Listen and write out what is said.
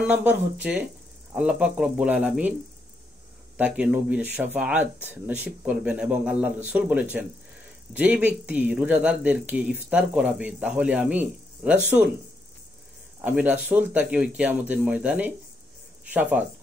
নম্বর হচ্ছে আল্লাহ পাক রব্বুল আলামিন তাকে নবীর শাফাআত নসিব করবেন এবং আল্লাহ রসুল বলেছেন, যেই ব্যক্তি রোজাদারদেরকে ইফতার করাবে তাহলে আমি রাসূল তাকে ওই কিয়ামতের ময়দানে শাফাআত।